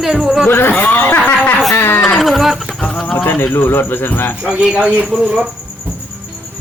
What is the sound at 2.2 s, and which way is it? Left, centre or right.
Speech, centre.